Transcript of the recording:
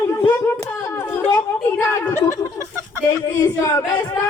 Bungkag, Purok Tinago. This is your best.